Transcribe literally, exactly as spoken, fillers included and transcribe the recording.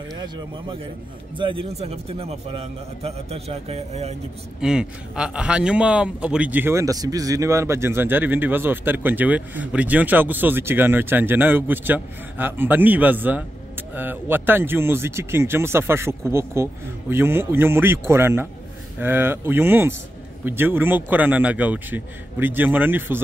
Yaje bamuhamagare, nzagere nsanga afite n'amafaranga ata- atashaka ayanjye gusa. Mm. A- hanyuma buri gihe, wenda simbizi niba bagenzi banjye hari ibindi bibazo bafite, ariko njyewe buri gihe nshaka gusoza ikiganiro cyanjye nawe gutya, ah, mba nibaza, ah, watangiye umuziki King James afashe ukuboko, uyu mu- uyu murikorana, eh, uyu munsi ugiye- urimo gukorana na Gauchi, buri gihe mpora nifuza.